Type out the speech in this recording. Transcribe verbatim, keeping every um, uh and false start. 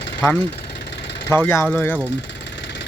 พัน เพลายาวเลยครับผม